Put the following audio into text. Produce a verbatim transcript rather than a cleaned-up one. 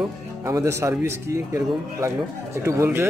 আমাদের সার্ভিস কি কীরকম লাগলো একটু বলতে।